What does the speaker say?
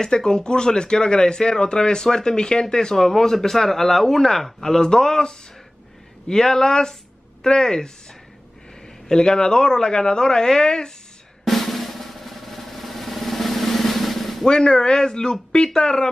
Este concurso les quiero agradecer otra vez. Suerte, mi gente. So, vamos a empezar a la 1, a las 2 y a las 3. El ganador o la ganadora es... Winner es Lupita.